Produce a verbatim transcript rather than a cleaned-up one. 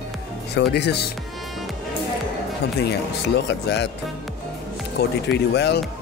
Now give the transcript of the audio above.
So this is something else. Look at that. Coat it really well.